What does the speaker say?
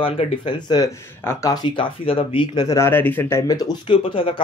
का डिफेंस काफ़ी ज़्यादा वीक नजर आ रहा है रिसेंट टाइम में, तो उसके ऊपर थोड़ा सा।